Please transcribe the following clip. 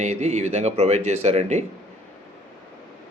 ఇది ఈ విధంగా ప్రొవైడ్ చేశారండి.